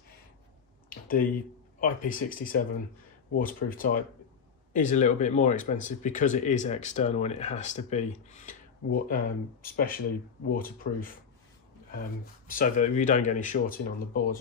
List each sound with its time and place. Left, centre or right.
0.8 s a sound: left
1.8 s speech: left
12.4 s speech: left